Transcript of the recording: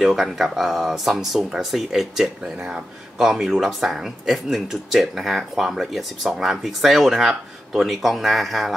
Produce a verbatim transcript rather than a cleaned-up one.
ดียวกันกับ Samsung Galaxy เอ เจ็ด เลยนะครับ ก็มีรูรับแสง เอฟ หนึ่งจุดเจ็ด นะฮะ ความละเอียด สิบสอง ล้านพิกเซลนะครับ ตัวนี้กล้องหน้า ห้า